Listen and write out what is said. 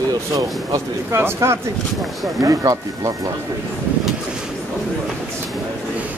Zo, alstublieft. Kaart. Jullie kaart, laf, laf.